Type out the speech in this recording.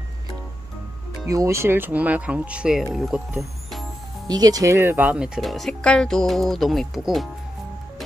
요 실 정말 강추해요. 요것들. 이게 제일 마음에 들어요. 색깔도 너무 이쁘고.